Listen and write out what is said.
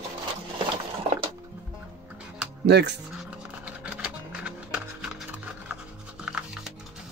Next.